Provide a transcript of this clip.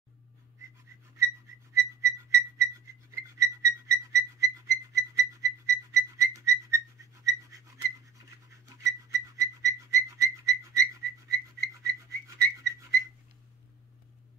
(no speech)